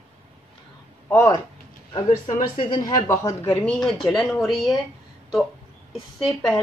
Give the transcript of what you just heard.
और अगर summer season है, बहुत गर्मी है, जलन हो रही है, तो इससे पहले।